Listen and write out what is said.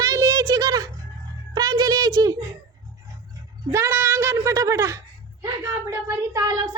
सायली यायची का ना, प्रांजली यायची. झाडा अंगण पटापटा. ह्या गाबड्या.